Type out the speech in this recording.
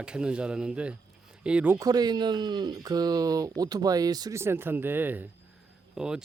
막혔는 줄 알았는데 이 local에 있는 그 오토바이 수리센터인데.